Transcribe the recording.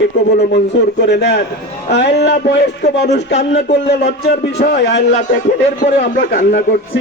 কবুল মঞ্জুর করে নেন। আল্লাহ, বয়স্ক মানুষ কান্না করলে লজ্জার বিষয়। আল্লাহ দেখেন, এরপরে আমরা কান্না করছি।